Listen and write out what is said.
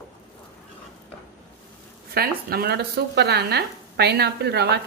Friends, நம்மளோட சூப்பரான pineapple rava.